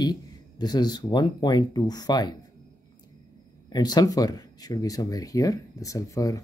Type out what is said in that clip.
This is 1.25, and sulfur should be somewhere here. The sulfur